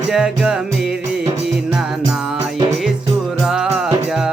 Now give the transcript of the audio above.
జగమెరిగిన నా యేసురాజా.